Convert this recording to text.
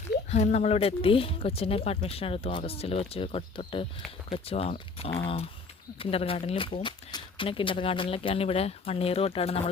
അങ്ങനെ നമ്മളിവിടെ എത്തി. കൊച്ചിനെ ഇപ്പോൾ അഡ്മിഷൻ എടുത്തു. ഓഗസ്റ്റിൽ കൊച്ച് തൊട്ട് കൊച്ചു കിൻഡർ ഗാർഡനിൽ പോവും. പിന്നെ കിൻഡർ ഗാർഡനിലൊക്കെയാണ് ഇവിടെ 1 ഇയർ തൊട്ടാണ് നമ്മൾ.